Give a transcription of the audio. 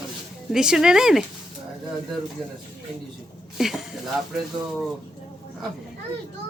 દિશુને નહીં ને? 10,000 રૂપિયાના છે, કંજૂસી. એટલે આપણે તો. હા.